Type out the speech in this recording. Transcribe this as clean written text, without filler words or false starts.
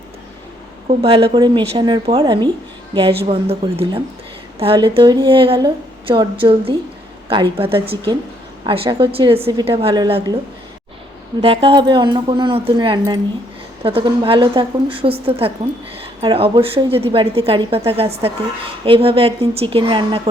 খুব ভালো করে মেশানোর পর আমি গ্যাস বন্ধ করে দিলাম। তাহলে তৈরি হয়ে গেল চটজলদি কারি পাতা চিকেন। আশা করছি রেসিপিটা ভালো লাগলো। দেখা হবে অন্য কোনো নতুন রান্না নিয়ে। ততক্ষণ ভালো থাকুন, সুস্থ থাকুন। আর অবশ্যই যদি বাড়িতে কারি পাতা গাছ থাকে, এইভাবে একদিন চিকেন রান্না।